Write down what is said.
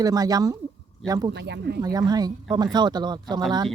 เลยมาย้ำพูด มาย้ำให้ มาย้ำให้เพราะมันเข้าตลอดซองละล้าน